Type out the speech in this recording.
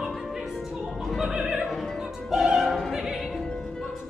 This to offer, but one thing, but